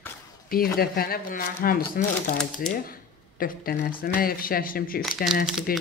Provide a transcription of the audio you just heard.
Bir dəfənə bunların hamısını udacağıq. 4 dənəsi. Mən elə fikirləşdim ki, 3 dənəsi bir.